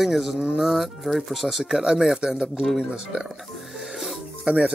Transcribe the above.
Thing is not very precisely cut. I may have to end up gluing this down. I may have to